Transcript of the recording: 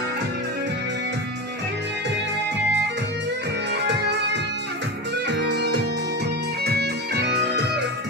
(no speech)